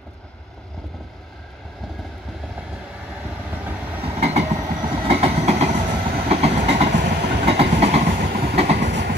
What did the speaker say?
(no speech)